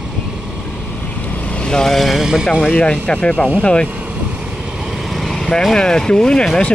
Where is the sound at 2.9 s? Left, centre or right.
Left.